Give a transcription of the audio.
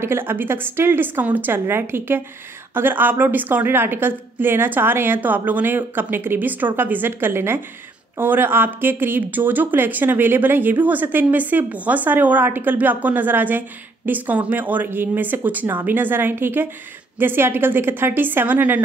Article अभी तक still discount चल रहा है, ठीक है। अगर आप लोग डिस्काउंटेड आर्टिकल लेना चाह रहे हैं तो आप लोगों ने अपने करीबी स्टोर का विजिट कर लेना है और आपके करीब जो जो कलेक्शन अवेलेबल है, ये भी हो सकता है इनमें से बहुत सारे और आर्टिकल भी आपको नज़र आ जाएं डिस्काउंट में और ये इनमें से कुछ ना भी नज़र आए, ठीक है। जैसे आर्टिकल देखें 3700।